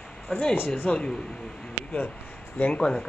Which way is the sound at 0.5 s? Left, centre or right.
Left.